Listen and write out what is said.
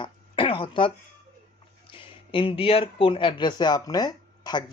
অর্থাৎ ইন্ডিয়ার কোন অ্যাড্রেসে আপনি থাকবেন।